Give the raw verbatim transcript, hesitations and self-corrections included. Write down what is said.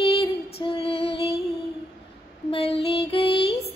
சொல்லி மல்லிகை.